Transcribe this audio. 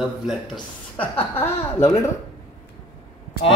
Love letters. Love letter.